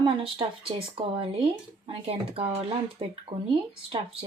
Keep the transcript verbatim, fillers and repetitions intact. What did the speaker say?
మనం స్టఫ్ చేసుకోవాలి. మనకి ఎంత కావాలో అంత పెట్టుకొని స్టఫ్.